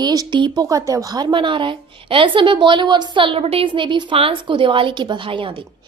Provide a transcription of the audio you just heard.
देश दीपों का त्योहार मना रहा है। ऐसे में बॉलीवुड सेलिब्रिटीज ने भी फैंस को दिवाली की बधाइयां दी।